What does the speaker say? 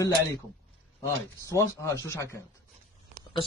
بالله عليكم. هاي سواس، هاي شو شحال كانت.